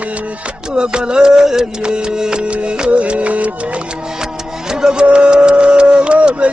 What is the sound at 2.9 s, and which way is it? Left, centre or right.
Music, right.